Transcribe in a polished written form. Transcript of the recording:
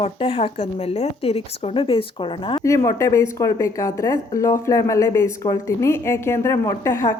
ಮೊಟ್ಟೆ ಹಾಕಿದ್ಮೇಲೆ ತಿರುಗಿಸ್ಕೊಂಡು ಬೇಯಿಸ್ಕೊಳ್ಳೋಣ. ಇಲ್ಲಿ ಮೊಟ್ಟೆ ಬೇಯಿಸ್ಕೊಳ್ಬೇಕಾದ್ರೆ ಲೋ ಫ್ಲೇಮಲ್ಲೇ ಬೇಯಿಸ್ಕೊಳ್ತೀನಿ. ಯಾಕೆಂದರೆ ಮೊಟ್ಟೆ.